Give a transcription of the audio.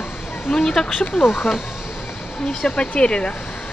Ну, не так уж и плохо. Не все потеряно.